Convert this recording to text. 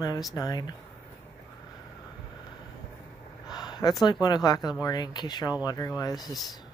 I was 9. It's like 1 o'clock in the morning, in case you're all wondering why this is.